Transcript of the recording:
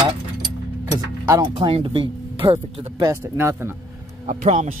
Because I don't claim to be perfect or the best at nothing. I promise